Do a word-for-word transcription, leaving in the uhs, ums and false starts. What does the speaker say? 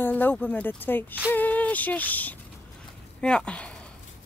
Lopen met de twee zusjes. Ja.